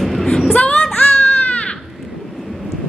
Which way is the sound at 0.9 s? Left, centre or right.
Left.